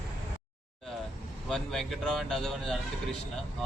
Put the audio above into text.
One Venkatrao and other one Anantakrishna.